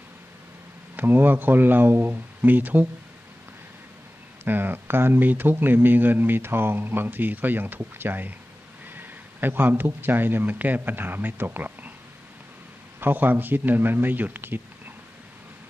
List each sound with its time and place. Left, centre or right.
0.9 s a man's voice: right
4.5 s a man's voice: right
13.0 s a man's voice: right